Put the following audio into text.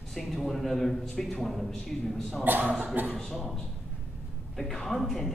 Sing to one another, speak to one another, with psalms and spiritual songs. The content